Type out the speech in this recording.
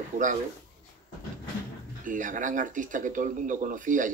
Jurado, la gran artista que todo el mundo conocía.